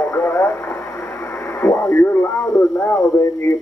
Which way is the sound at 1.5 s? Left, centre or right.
Left.